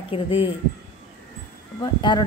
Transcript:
நடக்கிறது. அப்போ யாரோட?